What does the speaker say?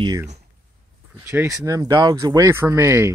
You for chasing them dogs away from me.